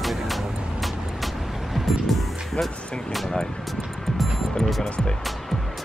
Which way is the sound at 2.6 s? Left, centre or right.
Centre.